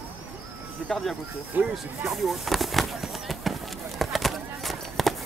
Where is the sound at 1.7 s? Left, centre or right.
Centre.